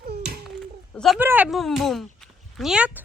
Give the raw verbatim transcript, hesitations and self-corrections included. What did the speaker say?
Забирай бум-бум. Нет?